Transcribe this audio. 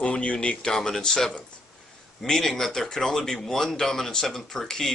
Own unique dominant seventh, meaning that there could only be one dominant seventh per key.